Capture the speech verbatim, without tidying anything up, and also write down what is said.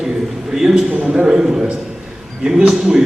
Підприємством «Енергоінвест» інвестує.